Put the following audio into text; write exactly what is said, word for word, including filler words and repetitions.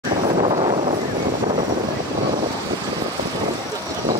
(no speech)